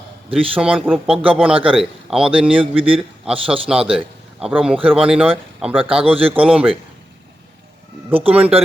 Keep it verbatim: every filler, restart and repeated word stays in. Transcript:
দৃশ্যমান কোনো প্রজ্ঞাপন আকারে আমাদের নিয়োগ বিধির আশ্বাস না দেয়। আমরা মুখের বাণী নয়, আমরা কাগজে কলমে ডকুমেন্টারি।